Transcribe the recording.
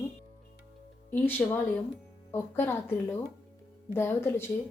ఈ శివాలయం ఒక్క రాత్రిలో దేవతలచే.